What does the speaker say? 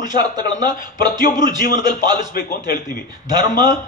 ಪುರುಷಾರ್ಥಗಳನ್ನ ಪ್ರತಿಯೊಬ್ಬರು ಜೀವನದಲ್ಲಿ ಪಾಲಿಸಬೇಕು ಅಂತ ಹೇಳ್ತೀವಿ. ಧರ್ಮ,